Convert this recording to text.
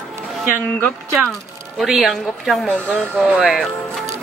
양곱창. 우리 양곱창 먹을 거예요.